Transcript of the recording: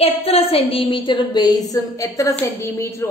എത്ര സെന്റിമീറ്റർ ബേസും എത്ര സെന്റിമീറ്റർ